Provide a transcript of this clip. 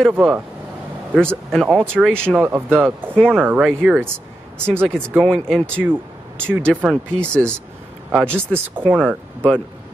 There's an alteration of the corner right here. It seems like it's going into two different pieces, just this corner, but